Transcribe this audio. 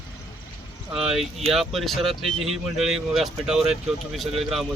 या परिसरातले जी ही मंडळी व्यासपीठावर आहेत किंवा तुम्ही सगळे ग्रामस्थ.